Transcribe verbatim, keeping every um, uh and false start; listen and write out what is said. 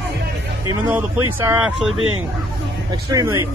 Even though the police are actually being extremely